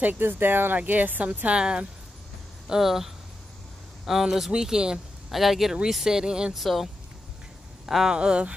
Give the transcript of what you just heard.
Take this down, I guess, sometime on this weekend. I gotta get a reset in, so I'll